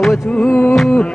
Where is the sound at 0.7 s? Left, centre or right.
Centre.